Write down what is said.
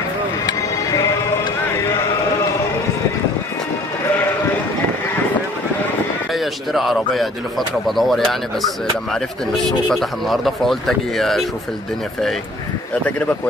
جاي اشتري عربية دي لفترة بدور يعني، بس لما عرفت ان السوق فتح النهارده فقلت اجي أشوف الدنيا فيها إيه. تجربه كويسة.